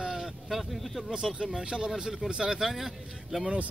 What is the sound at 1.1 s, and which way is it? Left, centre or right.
Speech, right.